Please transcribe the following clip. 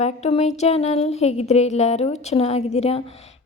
Back to my channel. ಹೇಗಿದ್ರೆ ಎಲ್ಲರೂ? ಚೆನ್ನಾಗಿದ್ದೀರಾ?